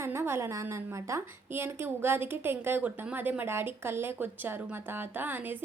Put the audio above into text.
అన్న వాళ్ళ నాన్న అనమాట. ఈయనకి ఉగాదికి టెంకాయ కొట్టాము. అదే మా డాడీకి కళ్ళేకి వచ్చారు మా తాత అనేసి.